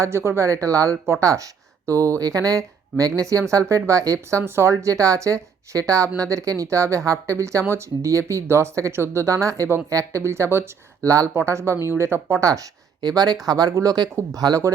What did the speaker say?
সাহায্য করবে। আর এটা লাল পটাশ। তো এখানে ম্যাগনেসিয়াম সালফেট বা এপসাম সল্ট যেটা আছে সেটা আপনাদেরকে নিতে হবে হাফ টেবিল চামচ, ডিএপি 10 থেকে 14 দানা এবং 1 টেবিল চামচ লাল পটাশ বা muriate of potash. এবারে খাবারগুলোকে খুব ভালো করে।